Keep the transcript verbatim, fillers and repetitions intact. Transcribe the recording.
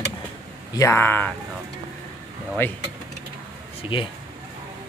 Yan. Okay. Sige.